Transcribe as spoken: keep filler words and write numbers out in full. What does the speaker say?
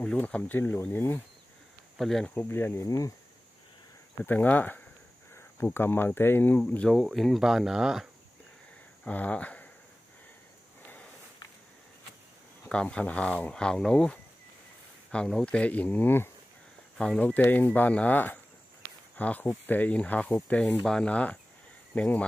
ลุนคำจินหลุนินปเลียนคุบเลียนิน แต่งะ ผู้กำมังเตอินโจอินบานา อ่า กามขันหาวหาวโน หาวโนเตอิน หาวโนเตอินบานา หาคุบเตอินหาคุบเตอินบานา เนงมา